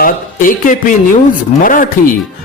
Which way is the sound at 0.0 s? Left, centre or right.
Left.